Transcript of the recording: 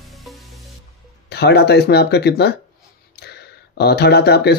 Third आता है इसमें आपका कितना, थर्ड आता है आपका।